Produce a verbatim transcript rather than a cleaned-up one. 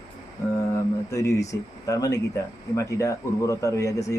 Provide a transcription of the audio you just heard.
তৈরি হয়েছে। তার মানে কিতা, এই মাটিটা উর্বরতা রইয়া গেছে।